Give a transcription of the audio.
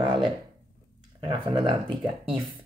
Rafa Nadal dica if.